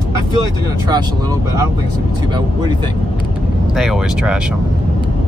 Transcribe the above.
I feel like they're going to trash a little bit. I don't think it's going to be too bad. What do you think? They always trash them.